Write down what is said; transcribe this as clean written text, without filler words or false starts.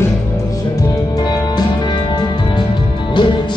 Võiks.